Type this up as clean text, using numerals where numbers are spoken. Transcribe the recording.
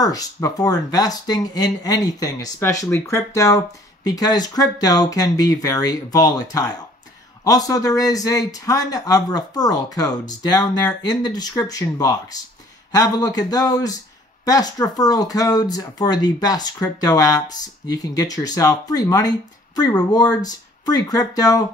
First before investing in anything, especially crypto, because crypto can be very volatile. Also, there is a ton of referral codes down there in the description box. Have a look at those. Best referral codes for the best crypto apps. You can get yourself free money, free rewards, free crypto.